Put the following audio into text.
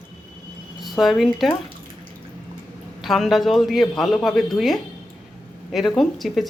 সয়াবিনটা ঠান্ডা জল দিয়ে ভালোভাবে ধুয়ে এরকম চিপে।